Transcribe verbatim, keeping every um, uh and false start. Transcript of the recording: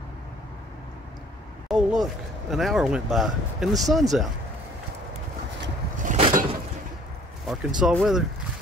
Oh look, an hour went by and the sun's out. Arkansas weather.